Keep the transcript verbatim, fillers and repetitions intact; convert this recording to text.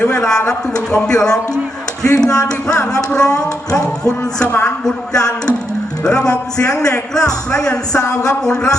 เวลาครับทุกผู้ชมที่เคารพทีมงานที่ภาครับร้องของคุณสมานบุญจันทร์ระบบเสียงเด็กราบและยันซาวครับบุญรัก